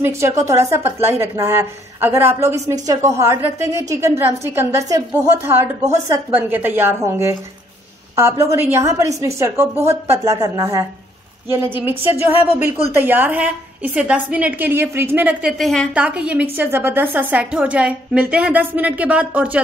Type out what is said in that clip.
Mixture को थोड़ा सा पतला ही रखना है। अगर आप लोग इस मिक्सचर को हार्ड रख देंगे, चिकन ड्रमस्टिक अंदर से बहुत हार्ड, बहुत सख्त बन के तैयार होंगे। आप लोगों ने यहाँ पर इस मिक्सचर को बहुत पतला करना है। ये लें जी, मिक्सचर जो है वो बिल्कुल तैयार है। इसे 10 मिनट के लिए फ्रिज में रख देते हैं ताकि ये मिक्सचर जबरदस्त सा सेट हो जाए। मिलते हैं 10 मिनट के बाद और।